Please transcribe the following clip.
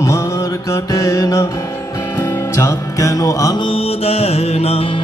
আমার কাটে না, চাঁদ কেন আলো দেয় না।